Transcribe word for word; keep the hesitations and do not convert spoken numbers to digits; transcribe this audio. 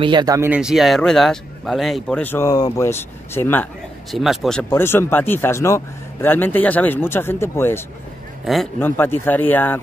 Familiar también en silla de ruedas, ¿vale? Y por eso, pues, sin más, sin más, pues por eso empatizas, ¿no? Realmente, ya sabéis, mucha gente, pues, ¿eh? No empatizaría.